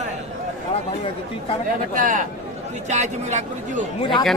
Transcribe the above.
তুই চাইছি, মুই রাগ করেছি। এখানে।